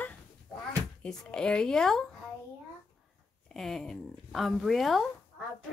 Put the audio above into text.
It's Ariel and Umbriel.